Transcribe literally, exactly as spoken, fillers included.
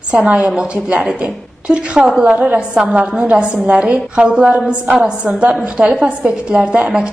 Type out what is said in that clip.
Sənaye motivləridir. Türk xalqları rəssamlarının rəsmləri xalqlarımız arasında müxtəlif aspektlərdə əməkdaşlıq.